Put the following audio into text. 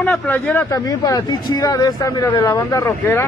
Una playera también para ti chida de esta, mira, de la banda rockera.